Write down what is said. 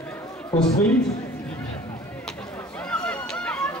Au sprint.